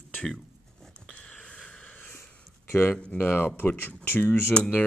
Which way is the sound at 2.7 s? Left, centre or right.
Left.